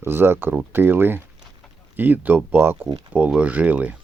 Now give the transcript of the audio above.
Закрутили і до баку положили.